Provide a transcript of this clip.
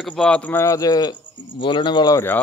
एक बात मैं आज बोलने वाला हो रहा।